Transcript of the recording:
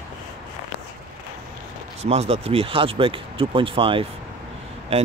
It's Mazda 3 hatchback 2.5.